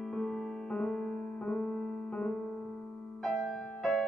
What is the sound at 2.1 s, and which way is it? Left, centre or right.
Piano, centre.